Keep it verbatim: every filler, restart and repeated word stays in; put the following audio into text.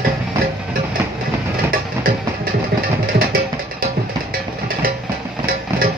(no speech)